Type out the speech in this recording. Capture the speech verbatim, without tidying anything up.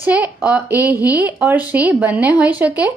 છે એ હી ઓર શી બંને હોઈ શકે.